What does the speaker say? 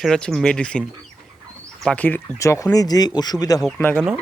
সেটা হচ্ছে মেডিসিন। পাখির যখনই যেই অসুবিধা হোক না কেন।